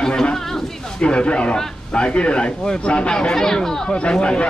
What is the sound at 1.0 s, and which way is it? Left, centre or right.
Speech, left.